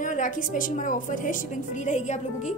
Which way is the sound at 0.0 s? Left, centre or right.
Left.